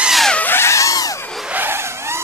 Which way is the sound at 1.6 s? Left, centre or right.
Right.